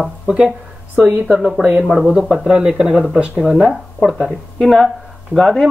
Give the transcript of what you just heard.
Okay, so ಈ ಥರನೂ ಕೂಡ ಏನು ಮಾಡ್ಬೋದು, ಪತ್ರ ಲೇಖನಗಳ ಪ್ರಶ್ನೆಗಳನ್ನ ಕೊಡ್ತಾರೆ. ಇನ್ನು ಗಾದೆ.